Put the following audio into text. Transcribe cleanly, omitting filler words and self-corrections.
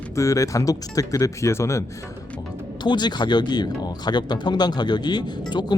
들의 단독주택들에 비해서는 토지 가격이 가격당 평당 가격이 조금